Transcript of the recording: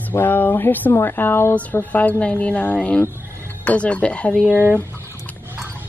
As well. Here's some more owls for $5.99. Those are a bit heavier.